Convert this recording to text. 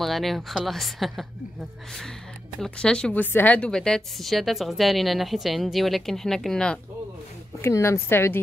المغرب خلاص. القشاش بوس هادو بدات السجادات غزالين، أنا حيت عندي، ولكن حنا كنا من السعودية.